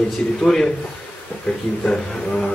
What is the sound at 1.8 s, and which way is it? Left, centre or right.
Speech, centre.